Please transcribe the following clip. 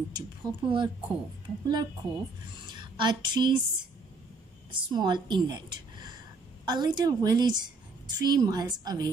To Poplar Cove. Poplar Cove, a tree's small inlet, a little village 3 miles away.